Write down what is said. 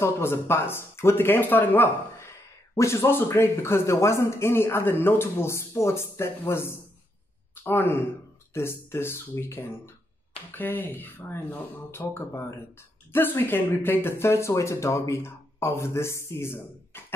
Was a buzz, with the game starting well, which is also great because there wasn't any other notable sports that was on this weekend. Okay, fine, I'll talk about it. This weekend we played the third Soweto derby of this season.